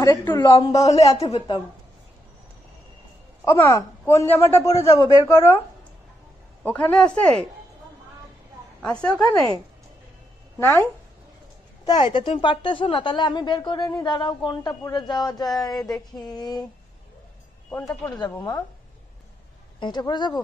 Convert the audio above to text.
আর একটু লম্বা হলে এত পেতাম। ও মা, কোন জামাটা পরে যাবো বের করো। ওখানে আছে? আছে ওখানে? নাই? তাই তা তুমি পারতেছো না, তাহলে আমি বের করে নি। দাঁড়াও, কোনটা পরে যাওয়া যায় দেখি। কোনটা পরে যাবো মা? এটা পরে যাবো?